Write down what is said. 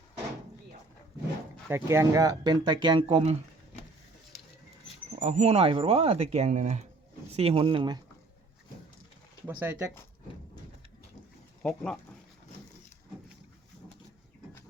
ตะแกรงก็เป็นตะแกรงกลม เอาหูหน่อยเพราะว่าตะแกรงเนี่ยนะสี่หุนหนึ่งไหม บ่ใส่จัก หกเนาะ